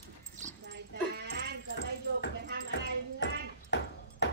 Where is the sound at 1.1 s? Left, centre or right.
Right.